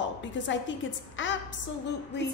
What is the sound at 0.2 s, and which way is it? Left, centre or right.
A woman's voice, left.